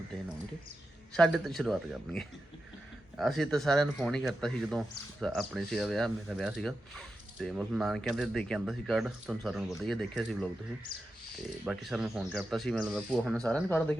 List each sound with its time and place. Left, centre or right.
1.1 s speech: centre
11.6 s speech: centre